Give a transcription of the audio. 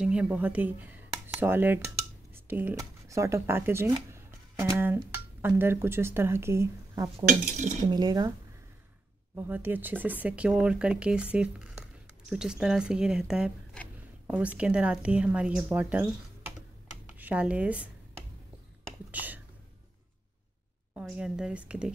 है, बहुत ही solid steel sort of packaging and अंदर कुछ इस तरह की आपको इसके मिलेगा, बहुत ही अच्छे से सिक्योर करके सेफ कुछ इस तरह से ये रहता है। और उसके अंदर आती है हमारी ये बॉटल, शैलेज कुछ, और ये अंदर इसके देखिए।